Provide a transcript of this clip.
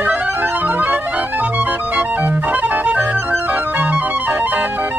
(no speech)